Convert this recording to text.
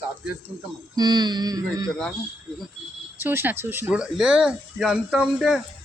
సాఫ్ చేసుకుంటాం. ఇగో ఇక్కడ రాను, ఇగో. చూసిన చూసిన. చూడ లే, ఇక అంతా ఉంటే.